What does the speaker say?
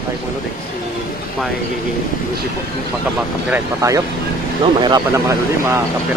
Tayo mga lodi, kasi may music po, baka makapiright pa tayo. No, mahirapan na mga lodi, makapiright.